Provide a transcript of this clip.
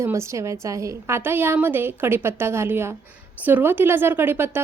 मध्यमच ठेवायचा आहे. आता यामध्ये कढीपत्ता घालूया. सुरुवातीला जर कढीपत्ता